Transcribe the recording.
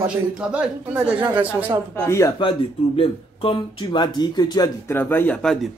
J'ai du travail. On a des gens responsables, papa. Il n'y a pas de problème. Comme tu m'as dit que tu as du travail, il n'y a pas de